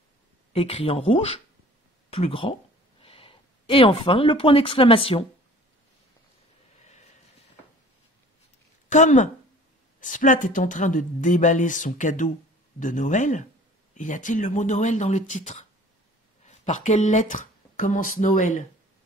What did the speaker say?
écrit en rouge, plus grand, et enfin le point d'exclamation. Comme Splat est en train de déballer son cadeau de Noël, y a-t-il le mot Noël dans le titre? Par quelle lettre commence Noël?